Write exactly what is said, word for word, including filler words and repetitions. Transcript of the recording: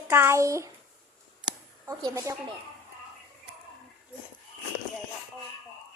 ไกล โอเคไม่ต้องแบก เดี๋ยวเราอ้อมไป